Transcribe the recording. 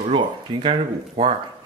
肉，这应该是五花。